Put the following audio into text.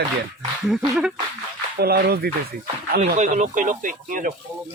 দিয়ে পোলাও রোজ দিতেছি। কই লোক কই, লোক কই, নিয়ে যাও।